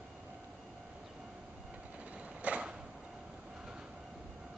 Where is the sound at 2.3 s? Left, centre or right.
Right.